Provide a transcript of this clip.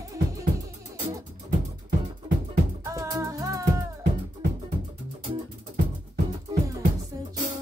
Uh-huh. Yeah, I said you're.